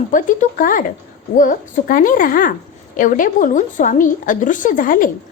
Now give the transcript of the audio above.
संपत्ती तू काढ व सुखाने राहा. एवढे बोलून स्वामी अदृश्य झाले.